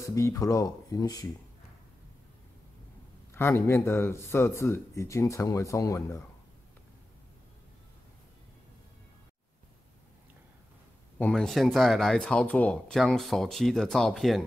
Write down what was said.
USB Pro 允许，它里面的设置已经成为中文了。我们现在来操作，将手机的照片。